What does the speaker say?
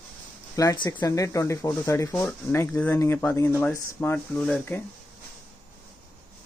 Flat 600, 24 to 34. Next design நீங்கள் பார்த்தீங்க, இந்த மாதிரி ஸ்மார்ட் ப்ளூவில் இருக்குது.